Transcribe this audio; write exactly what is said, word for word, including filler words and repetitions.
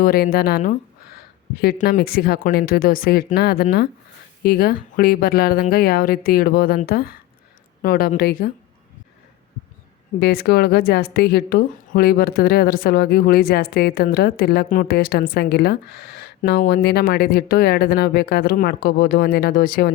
ಒಂದೂವರೆಯಿಂದ ನಾನು ಹಿಟ್ಟನ್ನ ಮಿಕ್ಸಿಗೆ ಹಾಕ್ಕೊಂಡೀನಿ ರೀ, ದೋಸೆ ಹಿಟ್ಟನ್ನ. ಅದನ್ನು ಈಗ ಹುಳಿ ಬರ್ಲಾರ್ದಂಗೆ ಯಾವ ರೀತಿ ಇಡ್ಬೋದಂತ ನೋಡಮ್ರಿ. ಈಗ ಬೇಸಿಗೆ ಒಳಗೆ ಜಾಸ್ತಿ ಹಿಟ್ಟು ಹುಳಿ ಬರ್ತದೆ ರೀ, ಅದ್ರ ಸಲುವಾಗಿ ಹುಳಿ ಜಾಸ್ತಿ ಐತಂದ್ರೆ ತಿನ್ಲಕ್ಕೂ ಟೇಸ್ಟ್ ಅನ್ಸಂಗಿಲ್ಲ. ನಾವು ಒಂದಿನ ಮಾಡಿದ ಹಿಟ್ಟು ಎರಡು ದಿನ ಬೇಕಾದರೂ ಮಾಡ್ಕೋಬೋದು, ಒಂದಿನ ದೋಸೆ. ಒಂದು.